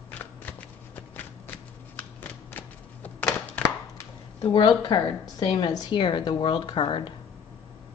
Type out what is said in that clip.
The World card, same as here, the World card.